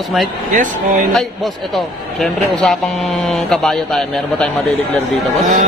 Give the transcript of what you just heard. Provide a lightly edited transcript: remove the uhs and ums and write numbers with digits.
Boss Mike? Yes, okay na. Ay, boss, ito. Siyempre, usapang kabayo tayo. Meron ba tayong madideclare dito, boss?